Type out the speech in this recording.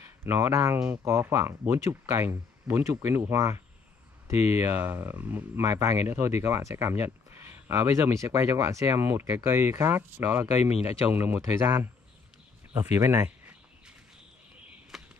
Nó đang có khoảng 40 cành, 40 cái nụ hoa. Thì vài ngày nữa thôi thì các bạn sẽ cảm nhận. Bây giờ mình sẽ quay cho các bạn xem một cái cây khác, đó là cây mình đã trồng được một thời gian ở phía bên này.